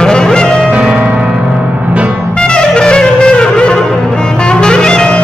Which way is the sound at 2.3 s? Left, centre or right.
Centre.